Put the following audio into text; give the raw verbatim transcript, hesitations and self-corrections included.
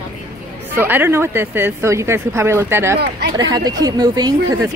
So I don't know what this is, so you guys could probably look that up. But I have to keep moving because it's